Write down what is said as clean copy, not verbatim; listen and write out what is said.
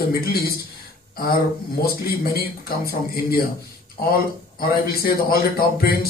The Middle East are mostly, many come from India. All, or I will say all the top brains.